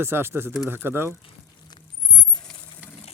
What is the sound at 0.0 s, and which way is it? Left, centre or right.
Speech, right.